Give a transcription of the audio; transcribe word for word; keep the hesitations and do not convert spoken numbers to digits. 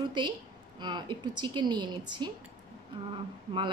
শুরুতেই একটু চিকেন নিয়ে নিচ্ছি, মালাই।